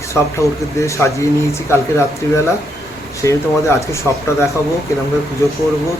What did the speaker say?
সব ঠাকুরকে দিয়ে সাজিয়ে নিয়েছি কালকে রাত্রিবেলা। সেই তোমাদের আজকে সবটা দেখাবো, কিরমভাবে পুজো করবো।